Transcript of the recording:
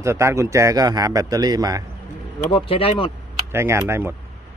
สตาร์ทกุญแจก็หาแบตเตอรี่มา ระบบใช้ได้หมด ใช้งานได้หมด